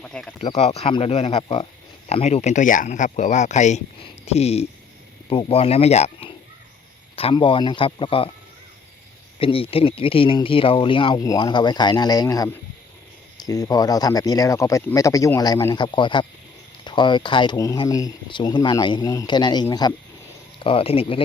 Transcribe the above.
แล้วก็ค้ำแล้วด้วยนะครับ ก็ทำให้ดูเป็นตัวอย่างนะครับ เผื่อว่าใครที่ ปลูกบอนแล้วไม่อยาก ค้ำบอนนะครับ แล้วก็ เป็นอีกเทคนิควิธีหนึ่งที่เราเลี้ยงเอาหัวนะครับ ไว้ขายหน้าแล้งนะครับ คือพอเราทำแบบนี้แล้วเราก็ไม่ต้องไปยุ่งอะไรมันนะครับ คอยพับ คอยคลายถุงให้มันสูงขึ้นมาหน่อยนึงแค่นั้นเองนะครับ ก็เทคนิคเล็กๆ